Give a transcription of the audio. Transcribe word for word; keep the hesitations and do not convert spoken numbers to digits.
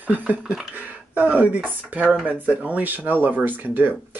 Oh, the experiments that only Chanel lovers can do.